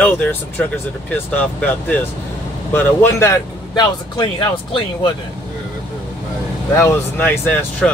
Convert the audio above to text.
Know there's some truckers that are pissed off about this, but wasn't that was clean, wasn't it? Yeah, that was nice. That was a nice ass truck.